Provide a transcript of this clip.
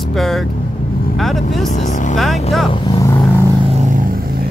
Out of business, banged up.